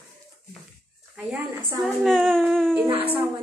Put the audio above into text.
Ayan, asawa niya. Inaasawa.